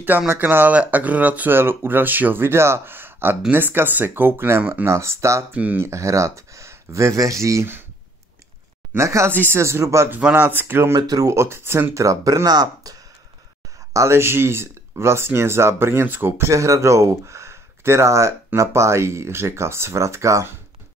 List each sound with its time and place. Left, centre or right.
0.3 s speech: right
4.9 s speech: right
5.5 s speech: centre
5.8 s speech: right
8.9 s speech: right
10.3 s speech: right
11.0 s speech: right
13.9 s speech: right